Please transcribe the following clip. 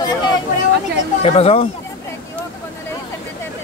¿Qué pasó?